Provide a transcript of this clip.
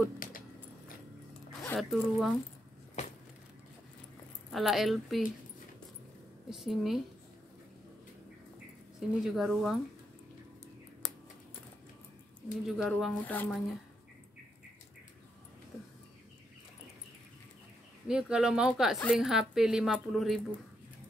Satu ruang ala LP di sini. Sini juga ruang. Ini juga ruang utamanya. Tuh. Ini kalau mau Kak sling HP 50.000.